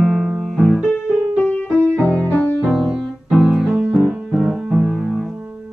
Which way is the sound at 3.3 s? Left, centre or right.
Centre.